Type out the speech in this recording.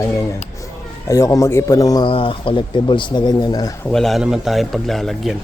Ganyan. Ayoko mag-ipon ng mga collectibles na ganyan na wala naman tayong paglalagyan.